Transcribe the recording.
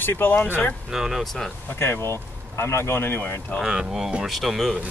Seatbelt on, sir? No, no, it's not. Okay, well, I'm not going anywhere until... Well, we're still moving.